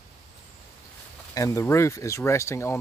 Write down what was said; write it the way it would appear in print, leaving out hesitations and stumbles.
And the roof is resting on